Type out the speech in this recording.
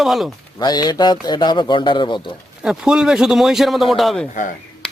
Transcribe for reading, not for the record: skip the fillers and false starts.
ভালো। ভাই, এটা এটা হবে গন্ডারের মতো। ফুলবে শুধু, মহিষের মতো মোটা হবে। হ্যাঁ।